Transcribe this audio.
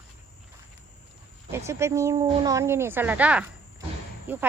เดี๋ยวสิไปมีงูนอนอยู่นี่สละด้า อยู่ไผ